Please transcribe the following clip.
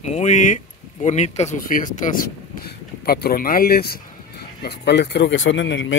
Muy bonitas sus fiestas patronales, las cuales creo que son en el mes.